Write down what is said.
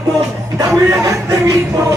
தமிழகத்தை மீட்போம்.